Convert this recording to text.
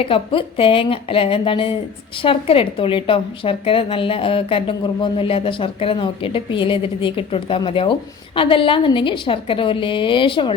Cup തേങ്ങ അല്ല എന്താണ് ശർക്കര എടുത്തോളൂ കേട്ടോ. ശർക്കര നല്ല കരടും കുറുമ്പൊന്നും ഇല്ലാത്ത ശർക്കര നോക്കിയിട്ട് പീൽ ചെയ്തിട്ട് തീക്ക് ഇട്ട് കൊടുത്താൽ മതിയാവും. അതല്ലാന്നുണ്ടെങ്കിൽ ശർക്കര ഒരു ലേശം.